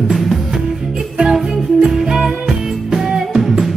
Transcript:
If you're thinking anywhere.